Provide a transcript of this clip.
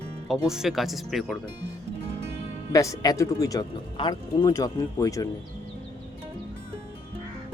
অবশ্যই গাছে স্প্রে করবেন। ব্যাস, এতটুকুই যত্ন, আর কোনো যত্নের প্রয়োজন নেই।